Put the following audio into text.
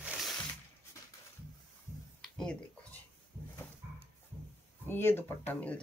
ये देखो जी, ये दुपट्टा मिल।